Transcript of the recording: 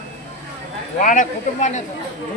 వాళ్ళ కుటుంబాన్ని.